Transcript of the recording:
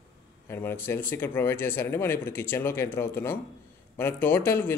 And మనకు shelves ఇక్కడ provide చేశారండి. మనం ఇప్పుడు కిచెన్లోకి ఎంటర్ అవుతున్నాం. మనకు టోటల్.